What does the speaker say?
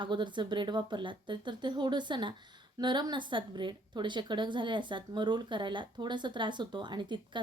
अगोदरचं bread वापरला तर ते थोडंसं ना नरम नसतात ब्रेड, थोडेसे कडक झाले असतात, मग रोल करायला थोडासा त्रास होतो आणि तितका.